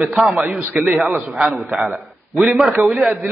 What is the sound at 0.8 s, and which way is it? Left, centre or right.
Speech, right.